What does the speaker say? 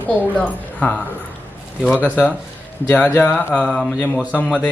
कोवळं. हां, तेव्हा कसं ज्या ज्या म्हणजे मोसममध्ये.